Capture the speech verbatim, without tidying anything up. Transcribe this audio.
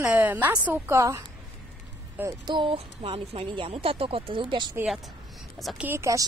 Mászóka, tó, amit majd mindjárt mutatok, ott az Újpest, az a kékes.